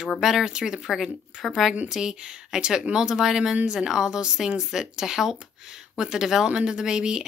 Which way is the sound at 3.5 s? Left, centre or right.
Right.